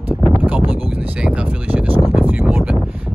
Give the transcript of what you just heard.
A couple of goals in the second half, really should have scored a few more, but